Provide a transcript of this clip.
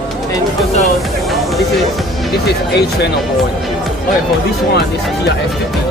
And also, this is 8 channel board. Okay, for this one, this TRS-50.